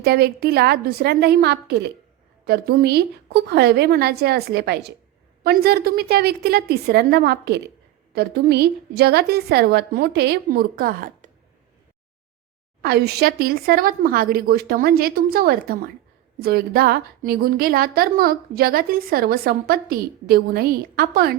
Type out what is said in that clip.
त्या व्यक्तीला दुसऱ्यांदाही माफ केले तर तुम्ही खूप हळवे मनाचे असले पाहिजे. पण जर तुम्ही त्या व्यक्तीला तिसऱ्यांदा माफ केले तर तुम्ही जगातील सर्वात मोठे मूर्ख आहात. आयुष्यातील सर्वात महागडी गोष्ट म्हणजे तुमचं वर्तमान. जो एकदा निघून गेला तर मग जगातील सर्व संपत्ती देऊनही आपण.